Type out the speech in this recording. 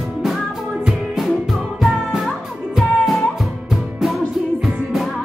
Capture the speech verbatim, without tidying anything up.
На пути туда, где каждый за себя.